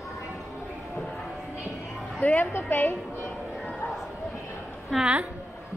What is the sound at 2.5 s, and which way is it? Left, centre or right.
Speech, left.